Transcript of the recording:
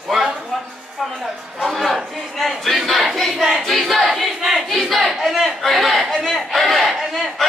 One. From another. From another. Jesus' name. Jesus' name. Jesus' name. Jesus' name. Jesus' name. Jesus' name. Amen. Amen. Amen. Amen. Amen.